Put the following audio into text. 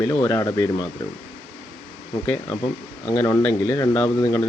ഒരാളുടെ പേര് മാത്രമേ ഉള്ളൂ. ഓക്കെ, അപ്പം അങ്ങനെ ഉണ്ടെങ്കിൽ രണ്ടാമത് നിങ്ങളുടെ